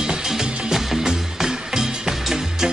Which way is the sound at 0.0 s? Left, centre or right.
Centre.